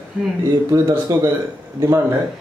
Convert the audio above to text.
ये पूरे दर्शकों का डिमांड है।